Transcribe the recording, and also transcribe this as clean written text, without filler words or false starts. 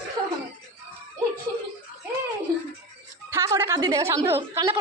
থাক, ওটা কাঁদি দে, শান্ত হোক, কান্না।